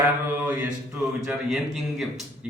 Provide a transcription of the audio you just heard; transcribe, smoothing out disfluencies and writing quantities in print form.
ಯಾರು ಎಷ್ಟು ವಿಚಾರ ಏನ್ ಹಿಂಗೆ.